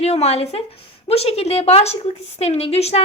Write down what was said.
Maalesef. Bu şekilde bağışıklık sistemini güçlendiren.